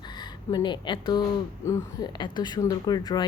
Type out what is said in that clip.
মানে এত এত সুন্দর করে ড্রয়িং।